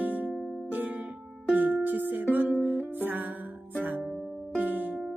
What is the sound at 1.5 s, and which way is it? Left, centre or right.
Music, right.